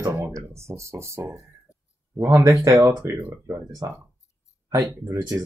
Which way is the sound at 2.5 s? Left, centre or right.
Right.